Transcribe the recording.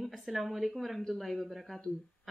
अस्सलामु अलैकुम वरहमतुल्लाहि वबरकातुहू।